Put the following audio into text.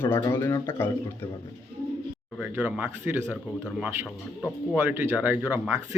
টাকা হলে নটটা কালেক্ট করতে পারবেন। একজোড়া মাক্সি রেসার কবুতর, মাশাআল্লাহ টপ কোয়ালিটি। যারা একজোড়া মাক্সি।